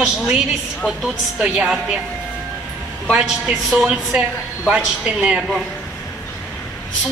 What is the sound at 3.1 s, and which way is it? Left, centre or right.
A woman's voice, centre.